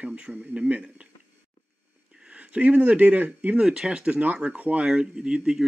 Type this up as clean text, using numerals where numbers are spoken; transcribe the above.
Comes from in a minute. So even though the test does not require that your